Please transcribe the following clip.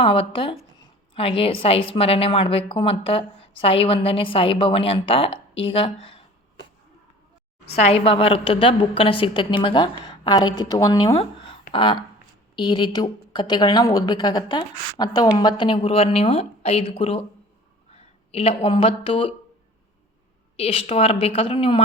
ಆವತ್ತು ಹಾಗೆ ಸಾಯಿ ಸ್ಮರಣೆ ಮಾಡಬೇಕು. ಮತ್ತು ಸಾಯಿ ವಂದನೆ, ಸಾಯಿ ಭವಾನಿ ಅಂತ ಈಗ ಸಾಯಿಬಾಬಾ ವೃತ್ತದ ಬುಕ್ಕನ್ನು ಸಿಗ್ತೈತೆ ನಿಮಗೆ. ಆ ರೀತಿ ತೊಗೊಂಡು ನೀವು ಈ ರೀತಿ ಕತೆಗಳನ್ನ ಓದಬೇಕಾಗತ್ತೆ. ಮತ್ತು 9ನೇ ಗುರುವಾರ ನೀವು 5 ಗುರು ಇಲ್ಲ 9 ಎಷ್ಟು ವಾರ ಬೇಕಾದರೂ ನೀವು.